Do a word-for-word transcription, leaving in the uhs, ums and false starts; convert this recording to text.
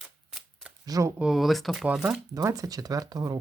жов- о, листопада двадцять четвертого року.